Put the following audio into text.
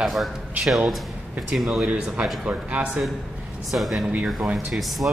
Have our chilled 15 milliliters of hydrochloric acid. So then we are going to slowly.